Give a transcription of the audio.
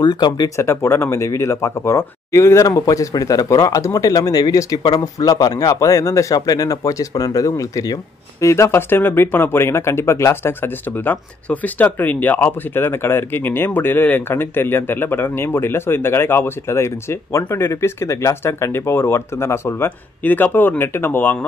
Full complete செட்டப்போட நம்ம இந்த வீடியோவில் பார்க்க போகிறோம். இவருக்கு தான் நம்ம பர்ச்சேஸ் பண்ணி தர போகிறோம். அது மட்டும் இல்லாமல் இந்த வீடியோ ஸ்கிப் பண்ணாமல் ஃபுல்லாக பாருங்கள். அப்போ தான் எந்தெந்த ஷாப்பில் என்னென்ன பர்ச்சேஸ் பண்ணுன்றது உங்களுக்கு தெரியும். இதுதான் ஃபஸ்ட் டைமில் ப்ரீட் பண்ண போறீங்கன்னா கண்டிப்பாக class tank suggestible தான். So fish doctor India ஆப்போசிட்டில் தான் இந்த கடை இருக்குது. இங்கே நேம் போர்டு இல்லை, என் கண்ணுக்கு தெரியலையான்னு தெரியல, பட் ஆனால் நேம் போர்டு இல்லை. ஸோ இந்த கடைக்கு ஆப்போசிட்டில் தான் இருந்துச்சு. 120 ருபீஸ்க்கு இந்த கிளாஸ் டேங்க் கண்டிப்பாக ஒரு ஒர்த்து தான் நான் சொல்வேன். இதுக்கப்புறம் ஒரு நெட்டு நம்ம வாங்கணும்.